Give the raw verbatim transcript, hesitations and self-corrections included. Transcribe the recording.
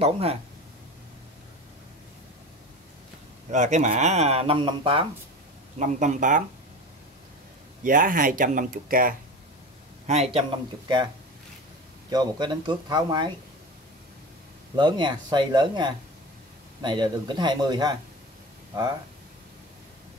Bóng ha. Là cái mã năm năm tám, năm năm tám, giá hai trăm năm mươi k, hai trăm năm mươi k cho một cái đánh cước tháo máy lớn nha, xây lớn nha. Này là đường kính hai mươi ha. Đó.